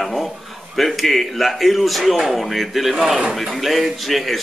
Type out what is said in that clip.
Perché la elusione delle norme di legge è